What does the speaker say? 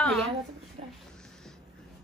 Yeah, that's a.